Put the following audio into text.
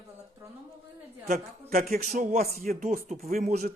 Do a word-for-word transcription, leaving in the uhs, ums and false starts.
В електронному вигляді, а також Так, так якщо у вас є доступ, ви можете.